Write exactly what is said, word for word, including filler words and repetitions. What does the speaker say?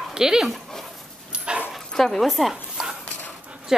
Get him. Sophie, what's that?